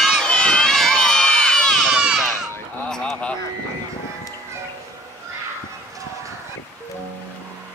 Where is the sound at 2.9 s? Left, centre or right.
Centre.